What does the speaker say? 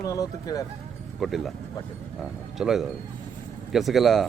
40 ಕೇಳ್ಯಾರ. ಕೊಟ್ಟಿಲ್ಲ. ಹಾಂ, ಚಲೋ ಇದಾವೆ ಕೆಲಸಕ್ಕೆಲ್ಲ.